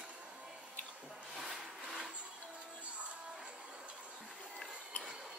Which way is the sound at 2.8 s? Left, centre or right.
Right.